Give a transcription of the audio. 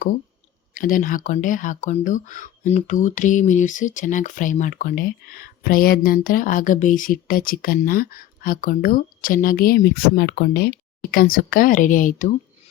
ಅದನ್ನು ಹಾಕ್ಕೊಂಡೆ. ಹಾಕ್ಕೊಂಡು ಒಂದು 2-3 ಮಿನಿಟ್ಸ್ ಚೆನ್ನಾಗಿ ಫ್ರೈ ಮಾಡಿಕೊಂಡೆ. ಫ್ರೈ ಆದ ನಂತರ ಆಗ ಬೇಯಿಸಿಟ್ಟ ಚಿಕನ್ನ ಹಾಕ್ಕೊಂಡು ಚೆನ್ನಾಗಿ ಮಿಕ್ಸ್ ಮಾಡಿಕೊಂಡೆ. ಚಿಕನ್ ಸುಕ್ಕ ರೆಡಿ ಆಯಿತು.